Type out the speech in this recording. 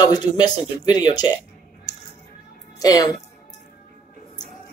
Always do messenger video chat. And